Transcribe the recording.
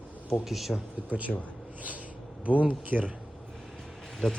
Поки що відпочиває. Бункер для